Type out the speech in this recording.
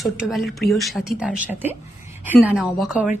ছোট্টবেলার প্রিয় সাথী তার সাথে। না না, অবাক হওয়ার।